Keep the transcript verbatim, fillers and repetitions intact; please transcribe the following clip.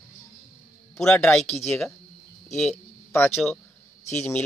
पूरा ड्राई कीजिएगा। ये पांचों चीज़ मिला।